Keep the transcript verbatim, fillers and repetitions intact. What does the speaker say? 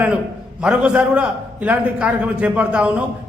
మరొకసారి కూడా ఇలాంటి కార్యక్రమం చేపడతా ఉన్నాం.